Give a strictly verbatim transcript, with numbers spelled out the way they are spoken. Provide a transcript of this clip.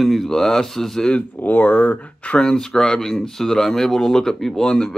These glasses is for transcribing so that I'm able to look at people in the